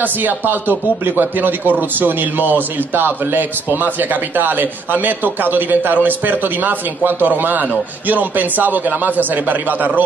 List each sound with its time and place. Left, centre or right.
0.0 s speech: right